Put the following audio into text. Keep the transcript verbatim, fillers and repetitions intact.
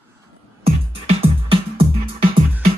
(no speech)